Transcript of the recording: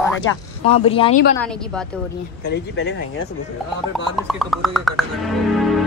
जा वहाँ बिरयानी बनाने की बातें हो रही हैं। कलेजी पहले खाएंगे ना सुबह सुबह। हाँ, फिर बाद में इसके कपूरों के कटा।